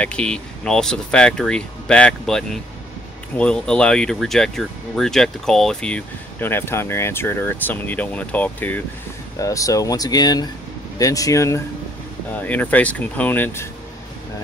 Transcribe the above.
Key, and also the factory back button will allow you to reject the call if you don't have time to answer it or it's someone you don't want to talk to. So once again, Dension interface component.